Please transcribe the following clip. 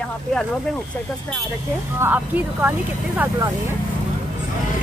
यहाँ पे अलवर में होप सर्कस में आ रखे हैं। आपकी दुकान ये कितने साल पुरानी है?